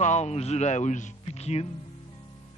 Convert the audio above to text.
Songs that I was picking.